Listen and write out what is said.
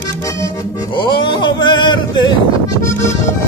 Ojo verde.